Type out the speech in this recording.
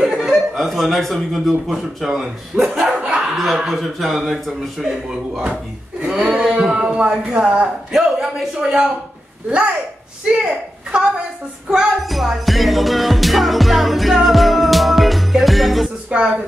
That's why next time you gonna do a push-up challenge. You do that push-up challenge next time and show your boy who Aki. Oh my God. Yo, y'all make sure y'all like, share, comment, subscribe to our channel. Comment down below. Get us to subscribe.